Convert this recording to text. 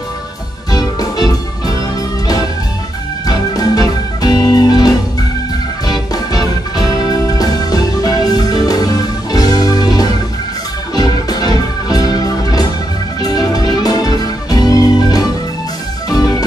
(no speech)